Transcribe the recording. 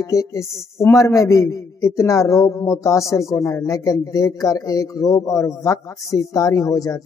कि इस उम्र में भी इतना रोब मुतासिर कुन है, लेकिन देखकर एक रोब और वक्त सी तारी हो जाती।